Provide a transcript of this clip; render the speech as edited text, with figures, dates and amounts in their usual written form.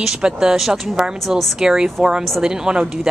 But the shelter environment's a little scary for them, so they didn't want to do that.